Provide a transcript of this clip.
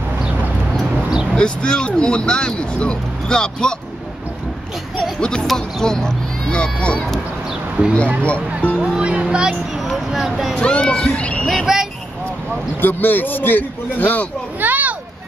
It's still on diamonds though. You got pluck. What the fuck you talking about? You got pluck. You got pluck. Oh, you lucky it's not diamonds. We race. The mix, get him. No.